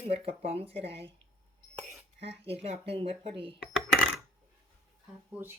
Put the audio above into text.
เบิดกระป๋องเสียดาย ฮะอีกรอบหนึ่งเบิดพอดี คาปูชิ